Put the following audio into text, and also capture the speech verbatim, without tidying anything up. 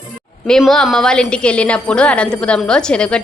మేము అమ్మ వాళ్ళ ఇంటికి వెళ్ళినప్పుడు అనంతపురంలో చెరుకు.